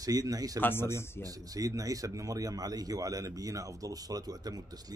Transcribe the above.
سيدنا عيسى بن مريم، يعني. سيدنا عيسى بن مريم عليه وعلى نبينا أفضل الصلاة وأتم التسليم.